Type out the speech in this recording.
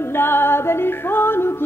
La belle, il faut nous.